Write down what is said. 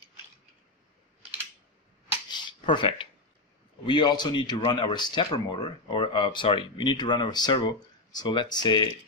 Perfect. We also need to run our stepper motor, or sorry, we need to run our servo. So let's say